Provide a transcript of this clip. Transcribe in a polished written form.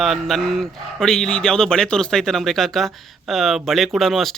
ನನ್ನ ನೋಡಿ, ಇಲ್ಲಿ ಇದು ಯಾವುದೋ ಬಳೆ ತೋರಿಸ್ತೈತೆ ನಮ್ಮ ರೇಖಾಕ್ಕ. ಬಳೆ ಕೂಡ ಅಷ್ಟೇ.